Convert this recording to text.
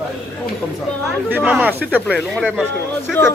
Tourne comme ça. Dis maman, s'il te plaît, longola masque. S'il te.